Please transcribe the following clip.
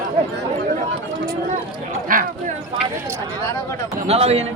48.